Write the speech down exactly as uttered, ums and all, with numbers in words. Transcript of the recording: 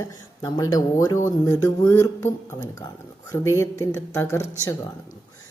നമ്മളുടെ ഓരോ നെടുവീർപ്പും അവൻ കാണുന്നു. ഹൃദയത്തിന്റെ തകർച്ച കാണുന്നു.